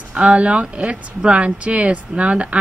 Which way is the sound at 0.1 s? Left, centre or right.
Right.